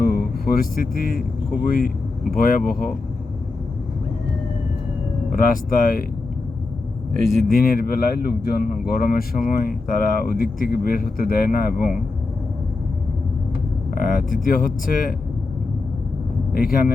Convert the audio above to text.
পরিস্থিতি খুবই ভয়াবহ। রাস্তায় এই যে দিনের বেলায় লোকজন গরমের সময় তারা ওদিক থেকে বের হতে দেয় না, এবং তৃতীয় হচ্ছে এখানে।